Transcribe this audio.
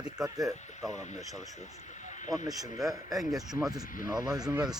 Dikkatli davranmaya çalışıyoruz. Onun için de en geç cumartesi günü Allah izin verirse.